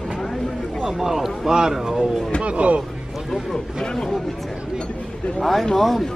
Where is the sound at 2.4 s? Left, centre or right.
Right.